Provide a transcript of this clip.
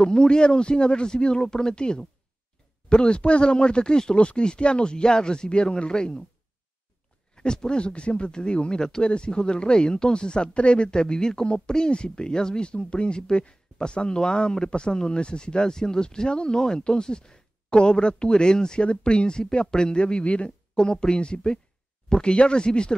Murieron sin haber recibido lo prometido. Pero después de la muerte de Cristo, los cristianos ya recibieron el reino. Es por eso que siempre te digo, mira, tú eres hijo del rey, entonces atrévete a vivir como príncipe. ¿Ya has visto un príncipe pasando hambre, pasando necesidad, siendo despreciado? No, entonces cobra tu herencia de príncipe, aprende a vivir como príncipe, porque ya recibiste